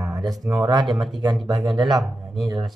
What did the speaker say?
Ada setengah orang dia matikan di bahagian dalam. Ini adalah.